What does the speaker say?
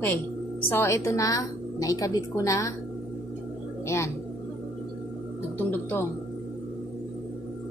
Okay. So, ito na. Naikabit ko na. Ayan. Dugtong-dugtong.